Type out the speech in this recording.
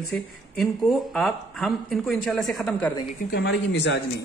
से इनको हम इनको इंशाल्लाह से खत्म कर देंगे, क्योंकि हमारे ये मिजाज नहीं।